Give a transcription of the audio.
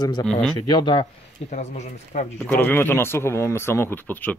Zapala się dioda i teraz możemy sprawdzić. Tylko robimy to na sucho, bo mamy samochód podczepiony.